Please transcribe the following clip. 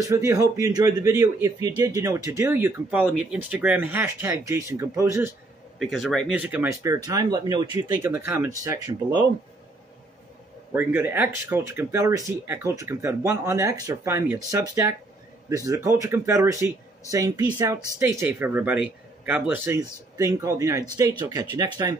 With you. Hope you enjoyed the video. If you did, you know what to do. You can follow me at Instagram, hashtag JasonComposes, because I write music in my spare time. Let me know what you think in the comments section below. Or you can go to X, Cultural Confederacy, at Cultural Confed 1 on X, or find me at Substack. This is the Cultural Confederacy saying peace out, stay safe, everybody. God bless this thing called the United States. I'll catch you next time.